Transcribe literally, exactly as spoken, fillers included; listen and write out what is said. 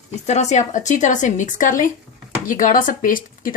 इस तरह से आप अच्छी तरह से मिक्स कर लें। ये गाढ़ा सा पेस्ट की।